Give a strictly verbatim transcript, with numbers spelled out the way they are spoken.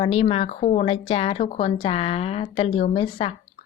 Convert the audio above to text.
วันนี้มาคู่นะจ๊ะทุกคนจ๋าตะหลิวไม่สัก